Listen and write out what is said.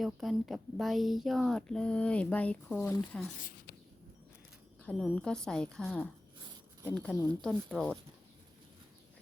ดียวกันกับใบยอดเลย ใบโคนค่ะ ขนุนก็ใส่ค่ะ เป็นขนุนต้นโปรด